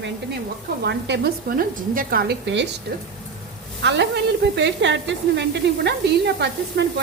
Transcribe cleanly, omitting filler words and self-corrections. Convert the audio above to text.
వెంటనే ఒక 1 tablespoon ginger garlic paste, అల్లం వెల్లుల్లిపాయ పేస్ట్ యాడ్ చేసిన వెంటనే కూడా దీనిలో పచ్చి స్మెల్.